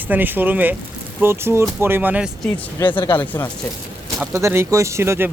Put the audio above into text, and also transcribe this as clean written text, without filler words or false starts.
পাকিস্তানি শোরুমে প্রচুর পরিমাণের স্টিচ ড্রেসের কালেকশন আসছে। আপনাদের রিকোয়েস্ট ছিল যে।